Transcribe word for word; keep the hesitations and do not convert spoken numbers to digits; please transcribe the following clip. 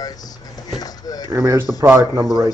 And here's the product number right.